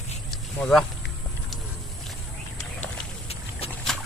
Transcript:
মজা।